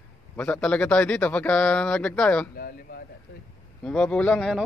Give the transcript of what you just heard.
Basa talaga tayo dito pagka nalaglag tayo. Lalim ata ito eh. Mababaw lang, ayan oh.